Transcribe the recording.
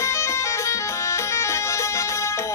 (no speech)